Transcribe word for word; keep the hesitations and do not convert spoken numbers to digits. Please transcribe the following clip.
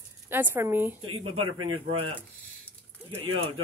That's for me. Don't eat my Butterfingers, Brian. You got your own.